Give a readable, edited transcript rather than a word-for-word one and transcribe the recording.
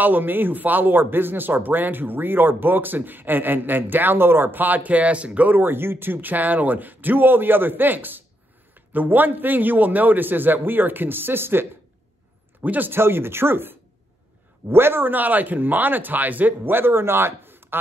Follow me, who follow our business, our brand, who read our books and download our podcasts and go to our YouTube channel and do all the other things. The one thing you will notice is that we are consistent. We just tell you the truth. Whether or not I can monetize it, whether or not